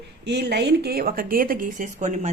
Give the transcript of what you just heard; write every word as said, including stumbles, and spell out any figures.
ఈ లైన్కి ఒక గీత గీసేసుకోండి.